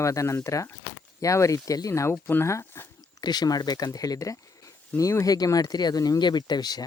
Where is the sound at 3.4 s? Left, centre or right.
Left.